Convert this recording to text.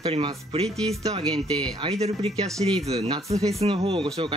おります。プリティストア限定アイドルプリキュアシリーズ夏フェスの方をご紹介。